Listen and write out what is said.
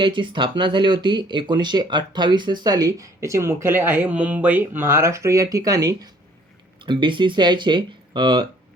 स्थापना झाली होती 1928 साली. याचे मुख्यालय आहे मुंबई, महाराष्ट्र या ठिकाणी. BCCIचे.